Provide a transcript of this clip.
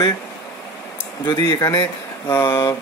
যদি এখানে।